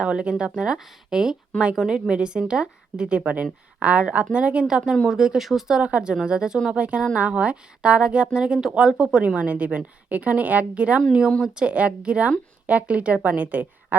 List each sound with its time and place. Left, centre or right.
0.0 s a woman's voice: right; by 2.0 s centre
2.0 s a woman's voice: centre
5.8 s a woman's voice: right